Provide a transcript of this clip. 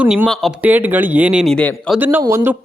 ನಿಮ್ಮ ಅಪ್ಡೇಟ್ಗಳು ಏನೇನಿದೆ ಅದನ್ನು ಒಂದು.